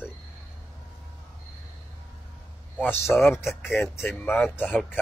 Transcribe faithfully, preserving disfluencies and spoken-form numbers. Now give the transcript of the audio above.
Waa sababta keentay maanta halkaa.